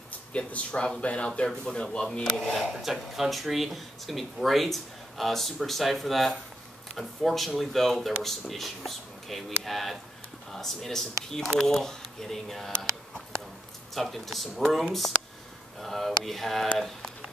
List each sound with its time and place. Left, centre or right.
0.3 s speech: left
2.5 s speech: centre
13.9 s speech: centre